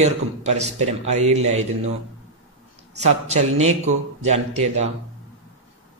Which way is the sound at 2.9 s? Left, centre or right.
Centre.